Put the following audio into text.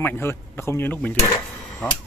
Mạnh hơn, nó không như lúc bình thường. Đó.